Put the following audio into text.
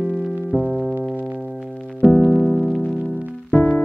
(no speech)